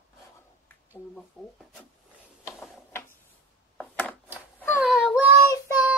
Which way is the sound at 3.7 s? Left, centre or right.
Centre.